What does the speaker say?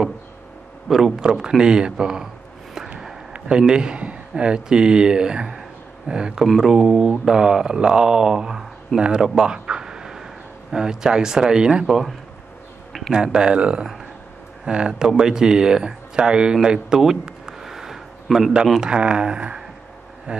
រូបគ្រប់គ្នាបង។ ហើយនេះជាគំរូដ៏ល្អណារបស់ចៅស្រីណាបងណា ដែលទោះបីជាចៅនៅទូចមិនដឹងថា